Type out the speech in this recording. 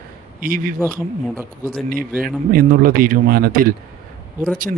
ഈ വിവാഹം മുടക്കുക തന്നെ വേണം എന്നുള്ള തീരുമാനത്തിൽ ഉറച്ചു.